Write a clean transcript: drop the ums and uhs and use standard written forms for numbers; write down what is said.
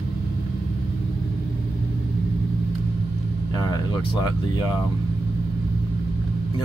All right, it looks like the